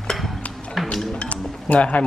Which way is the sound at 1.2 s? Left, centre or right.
Left.